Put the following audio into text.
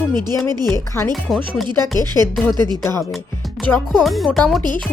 মিডিয়ামে দিয়ে খানিকক্ষণ সুজিটাকে সেদ্ধ হতে দিতে হবে। যখন মোটামুটি।